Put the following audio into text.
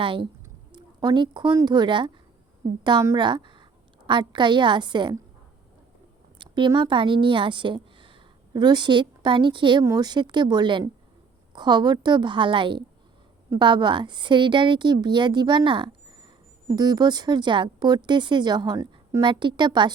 নাই। অনেকক্ষণ ধইরা দামড়া আটকাইয়া আছে। প্রেমা পানি নিয়ে আসে। রশিদ পানি খেয়ে মোর্শেদকে বললেন, খবর তো ভালাই। বাবা, ছেরিডারে কি বিয়া দিবা না? 2 বছর যাক, পড়তেছে যহন, ম্যাট্রিকটা পাশ।